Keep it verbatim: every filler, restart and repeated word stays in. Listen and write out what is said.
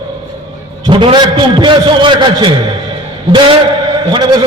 ছোটরা একটু উঠে এসো আমার কাছে, উঠে ওখানে বসে।